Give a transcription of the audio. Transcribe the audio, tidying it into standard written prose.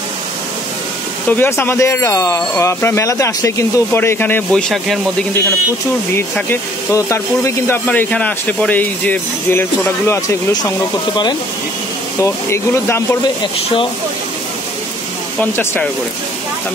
তো ভিউয়ার্স, আমাদের আপনার মেলাতে আসলে কিন্তু পরে এখানে বৈশাখের মধ্যে কিন্তু এখানে প্রচুর ভিড় থাকে। তো তার পূর্বে কিন্তু আপনারা এখানে আসলে পরে এই যে জুয়েলের প্রোডাক্টগুলো আছে এগুলো সংগ্রহ করতে পারেন। তো এগুলোর দাম পড়বে 150 টাকা করে।